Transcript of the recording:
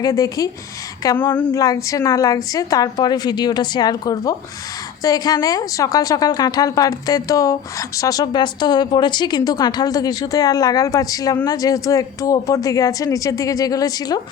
আগে দেখি কেমন লাগছে না লাগছে, তারপরে ভিডিওটা শেয়ার করব। তো এখানে সকাল সকাল কাঁঠাল পাড়তে তো শশব ব্যস্ত হয়ে পড়েছি, কিন্তু কাঁঠাল তো কিছুতেই আর লাগাল পাচ্ছিলাম না, যেহেতু একটু ওপর দিকে আছে, নিচের দিকে যেগুলো ছিল।